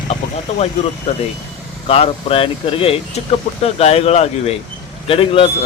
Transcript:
ಅಪಘಾತವಾಗಿರುತ್ತದೆ. Car ಪ್ರಯಾಣಿಕರಿಗೆ ಚಿಕ್ಕ ಪುಟ್ಟ ಗಾಯಗಳಾಗಿವೆ. ಗಡಹಿಂಗ್ಲಜ್.